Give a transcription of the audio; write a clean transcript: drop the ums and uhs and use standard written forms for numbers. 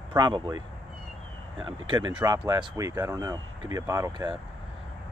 Probably. It could have been dropped last week. I don't know. It could be a bottle cap.